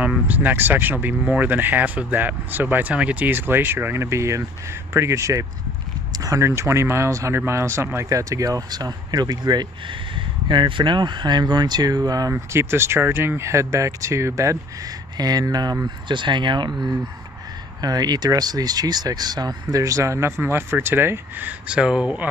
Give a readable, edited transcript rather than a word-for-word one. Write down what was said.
Next section will be more than half of that. So by the time I get to East Glacier, I'm going to be in pretty good shape. 120 miles, 100 miles, something like that to go. So it'll be great. All right, for now, I am going to keep this charging, head back to bed, and just hang out and eat the rest of these cheese sticks. So there's nothing left for today. So.